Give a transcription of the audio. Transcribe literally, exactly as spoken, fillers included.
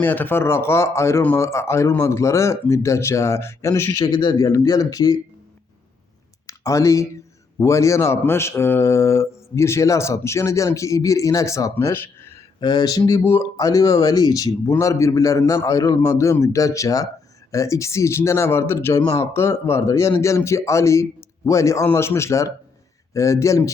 Yeteferraka ayrılma, ayrılmadıkları müddetçe. Yani şu şekilde diyelim. Diyelim ki Ali Veli'ye ne yapmış? Ee, bir şeyler satmış. Yani diyelim ki bir inek satmış. Ee, şimdi bu Ali ve Veli için bunlar birbirlerinden ayrılmadığı müddetçe e, ikisi içinde ne vardır? Cayma hakkı vardır. Yani diyelim ki Ali, Veli anlaşmışlar. E, diyelim ki